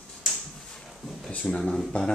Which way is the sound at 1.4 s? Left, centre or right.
Centre.